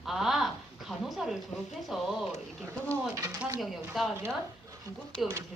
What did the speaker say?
아, 간호사를 졸업해서 이렇게 병원 임상 경력을 쌓으면 구급대원이 될